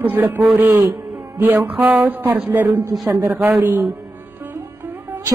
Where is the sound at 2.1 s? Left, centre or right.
Right.